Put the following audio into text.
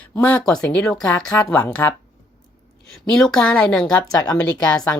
มากกว่าสิ่งที่ลูกค้าคาดหวังครับ มีลูกค้ารายหนึ่งครับจากอเมริกาสั่ง